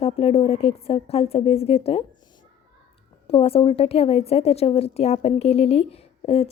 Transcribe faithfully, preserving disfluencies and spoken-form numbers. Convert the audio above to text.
आपला डोरा केकचा खालचा बेस घेतो आहे, तो असं उलटं ठेवायचा आहे. त्याच्यावरती आपण केलेली.